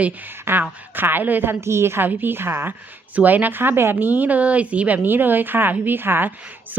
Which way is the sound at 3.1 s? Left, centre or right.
Right.